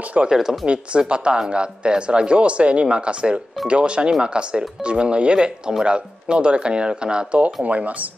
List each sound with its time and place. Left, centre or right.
0.3 s speech: centre
0.7 s speech: right
7.6 s speech: right